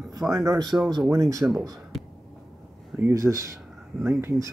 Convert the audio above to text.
Find ourselves a winning symbols. I use this 19.